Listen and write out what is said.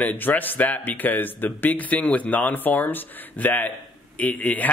Address that because the big thing with non-farms that it